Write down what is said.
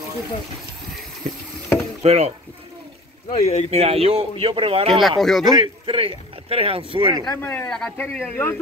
Pero, mira, yo preparaba. ¿Quién la cogió tú? Tres anzuelos. Tráeme la cartera y el...